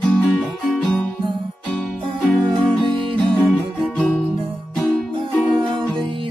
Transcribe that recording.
मलाई बोल्न आउँदैन, मलाई बोल्न आउँदैन।